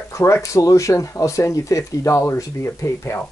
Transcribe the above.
Correct solution, I'll send you $50 via PayPal.